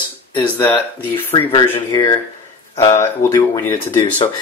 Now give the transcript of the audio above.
Is that the free version here will do what we need it to do. So